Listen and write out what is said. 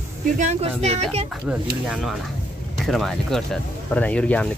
Yurganini ko'rsataymi aka? Bo'ldi, yurganini mana. Kirmayli, ko'rsat. Birdan yurganini.